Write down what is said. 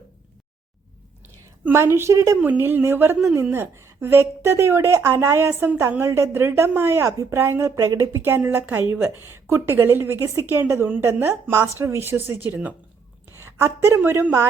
മനുഷ്യരുടെ മുന്നിൽ നിവർന്നു നിന്ന് വ്യക്തതയോടെ അനായാസം തങ്ങളുടെ ദൃഢമായ അഭിപ്രായങ്ങൾ പ്രകടിപ്പിക്കാനുള്ള കഴിവ് കുട്ടികളിൽ വികസിക്കേണ്ടതുണ്ടെന്ന് മാസ്റ്റർ വിശ്വസിച്ചിരുന്നു. അത്തരമൊരു